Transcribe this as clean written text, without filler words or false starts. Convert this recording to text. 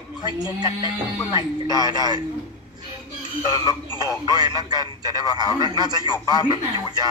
ค่อยเจอกันแต่ไม่รู้เมื่อไหร่ ได้ได้ เออแล้วบอกด้วยนะกันจะได้มาหาน่าจะอยู่บ้านแบบอยู่ยาว